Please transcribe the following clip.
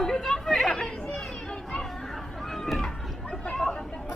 점프해야 돼.